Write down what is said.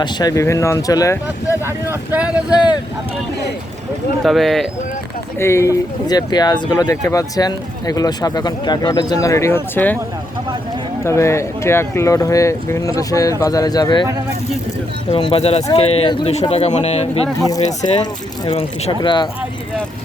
রাজশাহী বিভিন্ন অঞ্চলে। তবে এই যে পেঁয়াজগুলো দেখতে পাচ্ছেন, এগুলো সব এখন ট্রাক লোডের জন্য রেডি হচ্ছে। তবে ট্রাক লোড হয়ে বিভিন্ন দেশের বাজারে যাবে এবং বাজার আজকে 200 টাকা মানে বৃদ্ধি হয়েছে এবং কৃষকরা।